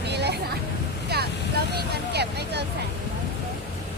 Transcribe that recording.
มีเลยนะกับแล้วมีเงินเก็บไม่เกินแสน